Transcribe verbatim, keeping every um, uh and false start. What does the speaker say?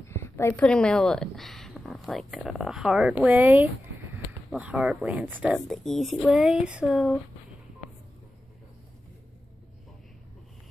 By putting my, like, a hard way, the hard way instead of the easy way, so.